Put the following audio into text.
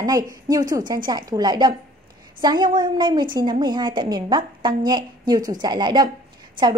Này, nhiều chủ trang trại thu lãi đậm. Giá heo hơi hôm nay 19 tháng 12 tại miền Bắc tăng nhẹ, nhiều chủ trại lãi đậm. Trao